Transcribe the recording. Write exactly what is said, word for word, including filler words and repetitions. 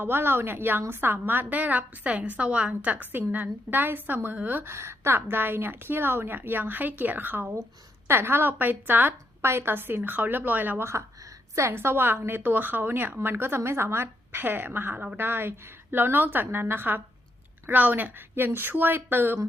ว่าเราเนี่ยยังสามารถได้รับแสงสว่างจากสิ่งนั้นได้เสมอตราบใดเนี่ยที่เราเนี่ยยังให้เกียรติเขา แต่ถ้าเราไปจัดไปตัดสินเขาเรียบร้อยแล้วอะค่ะ แสงสว่างในตัวเขาเนี่ยมันก็จะไม่สามารถแผ่มาหาเราได้ แล้วนอกจากนั้นนะคะ เราเนี่ยยังช่วยเติม